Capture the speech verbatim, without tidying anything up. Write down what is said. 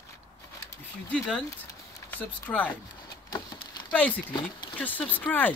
If you didn't, subscribe. Basically, just subscribe.